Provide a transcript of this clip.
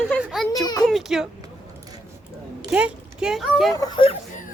Anne. Çok komik ya. Gel gel gel.